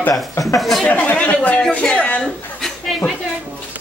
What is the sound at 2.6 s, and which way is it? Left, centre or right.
Chuckle, centre.